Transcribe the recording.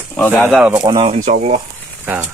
Moal gagal pokoknya, insyaallah. Nah.